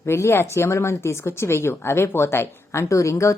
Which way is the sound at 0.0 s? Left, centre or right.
Left.